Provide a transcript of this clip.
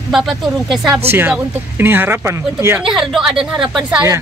Bapak turun ke Sabu juga untuk ini harapan. Untuk ini doa dan harapan saya.